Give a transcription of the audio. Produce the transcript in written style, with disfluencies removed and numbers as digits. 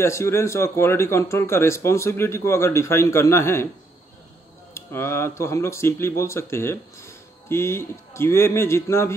Assurance और quality control का responsibility को अगर डिफाइन करना है तो हम लोग सिंपली बोल सकते हैं कि क्यूए में जितना भी।